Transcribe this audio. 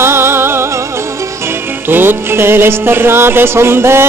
Tutte le strade son belle.